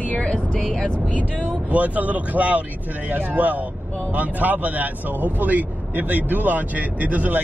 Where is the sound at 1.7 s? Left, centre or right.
Right.